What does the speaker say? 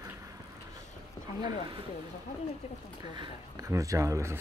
작년에 왔을 때 여기서 사진을 찍었던 기억이 나요. 그렇죠. 여기서.